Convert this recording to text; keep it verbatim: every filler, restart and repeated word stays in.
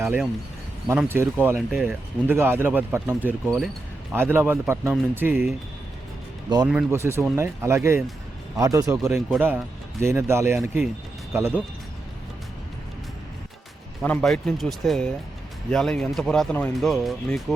ఆలయం మనం చేరుకోవాలంటే ముందుగా ఆదిలాబాద్ పట్టణం చేరుకోవాలి. ఆదిలాబాద్ పట్టణం నుంచి గవర్నమెంట్ బస్సెస్ ఉన్నాయి. అలాగే ఆటో సౌకర్యం కూడా జైనథ్ ఆలయానికి కలదు. మనం బయట నుంచి చూస్తే ఈ ఆలయం ఎంత పురాతనమైందో మీకు.